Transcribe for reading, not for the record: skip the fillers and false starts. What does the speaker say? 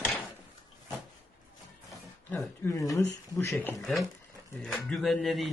Evet, ürünümüz bu şekilde. Dübelleriyle.